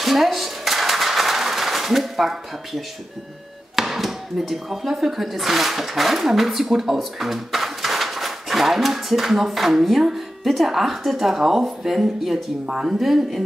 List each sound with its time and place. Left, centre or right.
0.0 s a sound: centre
3.7 s speech: centre
12.6 s speech: centre
13.0 s speech: centre